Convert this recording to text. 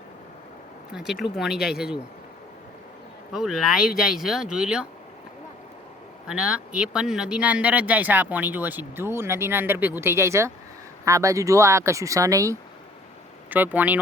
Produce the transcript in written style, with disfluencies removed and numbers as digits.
આ કેટલું પાણી જાય છે જુઓ, બહુ લાઈવ જાય છે, જોઈ લો. અને એ પણ નદીના અંદર જ જાય છે આ પાણી, જુઓ, સીધું નદીના અંદર ભેગું થઈ જાય છે. આ બાજુ જુઓ, આ કશું છે નહીં, ચોય પાણીનો.